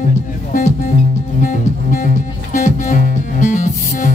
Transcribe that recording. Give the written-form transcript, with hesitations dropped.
(no speech)